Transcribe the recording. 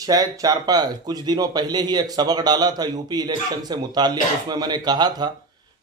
शायद 4-5 कुछ दिनों पहले ही एक सबक डाला था यूपी इलेक्शन से मुतालिक, उसमें मैंने कहा था।